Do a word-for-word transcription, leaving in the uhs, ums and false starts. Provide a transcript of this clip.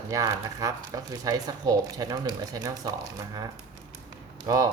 ญญาณนะครับ ก็คือใช้ scope Channel หนึ่ง และ Channel สอง นะฮะ ก็